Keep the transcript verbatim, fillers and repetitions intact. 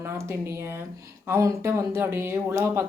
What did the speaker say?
North Indian. அவன்கிட்ட வந்து அப்படியே உளவு பார்த்து.